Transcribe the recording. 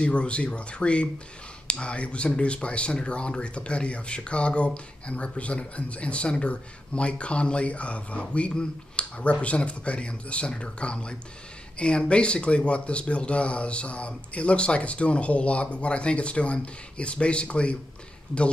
003. It was introduced by Senator Andre Thapedi of Chicago and Senator Mike Conley of Wheaton, Representative Thapedi and Senator Conley. And basically what this bill does, it looks like it's doing a whole lot, but what I think it's doing, it's basically